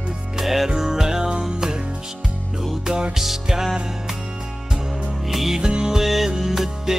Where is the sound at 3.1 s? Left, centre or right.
Centre.